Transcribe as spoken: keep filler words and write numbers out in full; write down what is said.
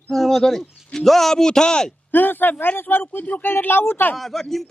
હા, વાંધો નહીં. જો આબુ થાય. હા સાહેબ, વાયરસ વાળું કૂતરું કઈ એટલે આવું થાય. હા, જો કેમ.